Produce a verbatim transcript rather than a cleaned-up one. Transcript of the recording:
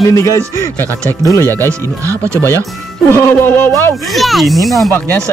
Ini nih guys, kakak cek dulu ya guys. Ini apa coba ya? Wow, wow, wow, wow. Ini nampaknya.